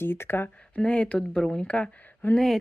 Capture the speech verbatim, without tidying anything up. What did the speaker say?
Тітка, в неї тут брунька, в неї.